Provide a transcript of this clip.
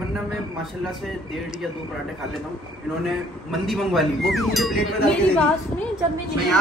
वरना मैं माशाल्लाह से 1.5 या 2 पराठे खा लेता हूँ। इन्होंने मंदी मंगवा ली, वो भी मुझे प्लेट में डाल के दे दी। मेरी बात सुनिए, जब मैं